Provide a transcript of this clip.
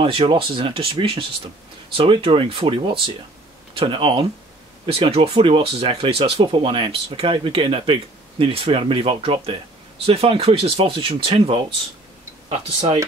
Your losses in that distribution system. So we're drawing 40 watts here. Turn it on. It's going to draw 40 watts exactly, so that's 4.1 amps. Okay, we're getting that big, nearly 300 millivolt drop there. So if I increase this voltage from 10 volts up to say